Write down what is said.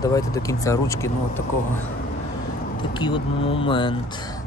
Давайте до кінця ручки, ну от такого. Такий от момент.